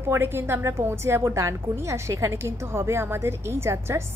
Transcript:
পরে কিন্তু আমরা পৌঁছে যাবো ডানকুনি, আর সেখানে কিন্তু হবে আমাদের এই যাত্রার।